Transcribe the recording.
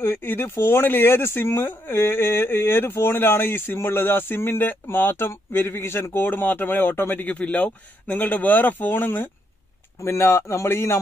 ഇത് ഫോണിൽ ഏത് സിമ്മ്, ഏത് ഫോണിലാണ് ഈ സിം ഉള്ളത്, ആ സിമ്മിന്റെ മാത്രം വെരിഫിക്കേഷൻ കോഡ് മാത്രമേ ഓട്ടോമാറ്റിക് ഫില്ലാവും. നിങ്ങളുടെ വേറെ ഫോണിൽ നിന്ന് പിന്നെ നമ്മൾ ഈ